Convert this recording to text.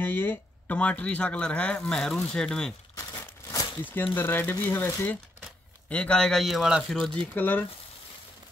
है ये टमाटरी सा कलर है, मेरून शेड में, इसके अंदर रेड भी है वैसे। एक आएगा ये वाला फिरोजी कलर।